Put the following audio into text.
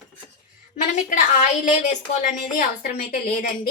మనం ఇక్కడ ఆయిలే వేసుకోవాలనేది అవసరం అయితే లేదండి.